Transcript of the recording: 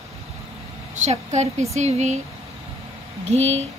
शक्कर पिसी हुई, घी।